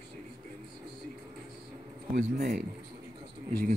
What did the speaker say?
Was made. As you can